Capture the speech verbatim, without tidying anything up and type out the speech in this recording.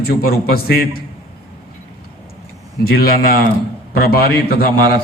ઉપર ઉપસ્થિત જિલ્લાના પ્રભારી તથા મારા.